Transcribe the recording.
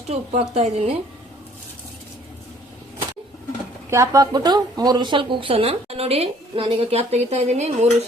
ಉಪ್ಪು ಹಾಕ್ತಾ ಇದ್ದೀನಿ. ಕ್ಯಾಪ್ ಹಾಕ್ಬಿಟ್ಟು 3 ವಿಷಲ್ ಕೂಗ್ಸೋಣ. ನೋಡಿ, ನಾನೀಗ ಕ್ಯಾಪ್ ತೆಗಿತಾ ಇದ್ದೀನಿ. 3.